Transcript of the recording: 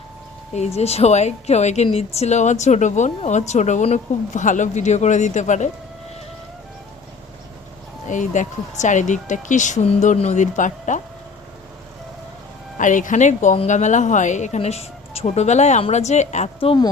এই যে সবাইকে নিচ্ছিল আমার ছোটো বোন। আমার ছোটো বোনও খুব ভালো ভিডিও করে দিতে পারে। এই দেখো চারিদিকটা কি সুন্দর নদীর পাড়টা। আর এখানে গঙ্গা মেলা হয়। এখানে ছোটোবেলায় আমরা যে এত।